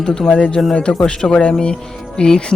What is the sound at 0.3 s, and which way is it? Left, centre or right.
A man's voice, left.